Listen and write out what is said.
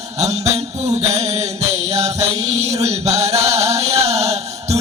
അമ്പൻ പുകഴ്ന്തയ ഖൈറുൽ ബറായ.